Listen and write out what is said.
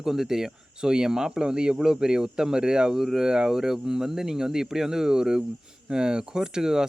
வந்து தெரியும். ஸோ என் மாப்பிள்ளை வந்து எவ்வளோ பெரிய உத்தமர், அவரை வந்து நீங்கள் வந்து இப்படி வந்து ஒரு கோர்ட்டுக்கு.